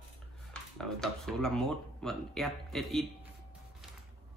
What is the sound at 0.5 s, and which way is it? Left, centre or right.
Speech, centre.